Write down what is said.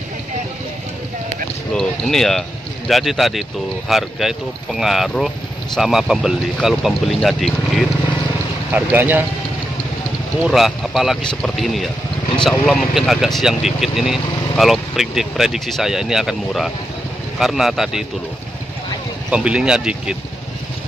Loh, ini ya. Jadi tadi itu harga itu pengaruh sama pembeli. Kalau pembelinya dikit, harganya murah, apalagi seperti ini ya. Insya Allah mungkin agak siang dikit ini, kalau prediksi saya ini akan murah. Karena tadi itu loh, pembelinya dikit.